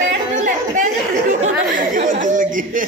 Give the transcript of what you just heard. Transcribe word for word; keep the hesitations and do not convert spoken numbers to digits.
लगी।